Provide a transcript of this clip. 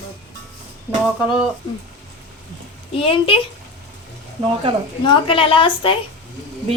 నూకలు. ఏంటి? నూకలు. నూకలు ఎలా వస్తాయి?